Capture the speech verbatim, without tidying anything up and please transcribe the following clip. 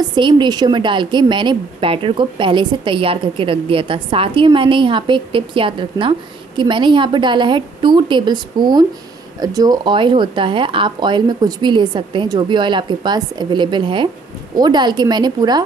Same ratio में डाल के मैंने बैटर को पहले से तैयार करके रख दिया था। साथ ही मैंने यहाँ पे एक टिप्स याद रखना कि मैंने यहाँ पे डाला है to table spoon जो ऑयल होता है, आप ऑयल में कुछ भी ले सकते हैं, जो भी ऑयल आपके पास अवेलेबल है वो डाल के मैंने पूरा।